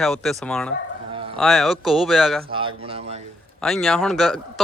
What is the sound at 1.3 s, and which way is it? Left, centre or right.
Speech, centre.